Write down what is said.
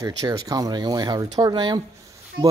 Your chair's commenting away how retarded I am.